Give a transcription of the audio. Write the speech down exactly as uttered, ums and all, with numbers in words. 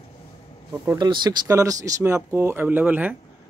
तो total six colours इसमें आपको अवेलेबल है।